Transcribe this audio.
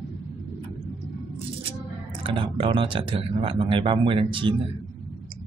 Con đảo đâu nó trả thưởng cho các bạn vào ngày 30 tháng 9 này.